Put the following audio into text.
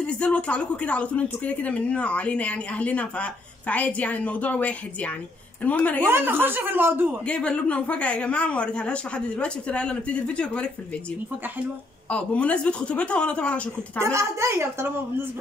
الاسدال واطلع لكم كده على طول، انتوا كده كده مننا وعلينا يعني أهلنا، فعادي يعني الموضوع واحد يعني. المهم أنا جايبه نخش في الموضوع. جايبه اللبنة مفاجأة يا جماعة، ما وريتها لهاش لحد دلوقتي، قلت لها يلا نبتدي الفيديو واجيبها لك في الفيديو. مفاجأة حلوة. بمناسبة خطوبتها، وأنا طبعا عشان كنت تعبانة تبقى هديه طالما بمناسبة.